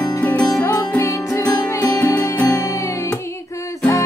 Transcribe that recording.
Piece of me to me, 'cause I.